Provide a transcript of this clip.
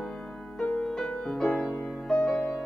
(no speech)